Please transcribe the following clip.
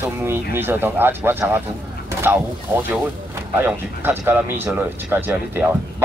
做米色汤，啊一寡葱仔猪、豆腐、胡椒粉，啊用一较一角仔米色落，一家食你调的。